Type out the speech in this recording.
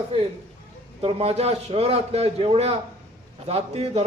असेल तर माझ्या शहरातल्या जेवढ्या जाती धर्म.